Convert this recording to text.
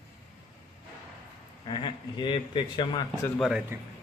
हे पेक्षा मागचंच बरं आहे ते.